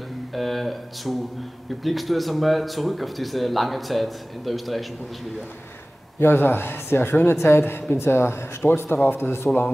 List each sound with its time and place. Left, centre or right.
0.3 s speech: centre
6.1 s speech: left